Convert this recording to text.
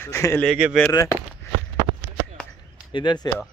लेके फिर रहा है। इधर से आओ।